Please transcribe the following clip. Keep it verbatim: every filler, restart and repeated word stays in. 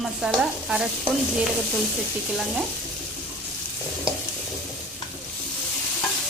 மசாலா அரை ஸ்பூன் ஜீரகத்தூள் சேர்த்திக்கலாங்க.